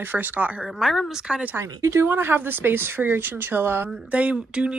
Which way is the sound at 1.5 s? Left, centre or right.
Right.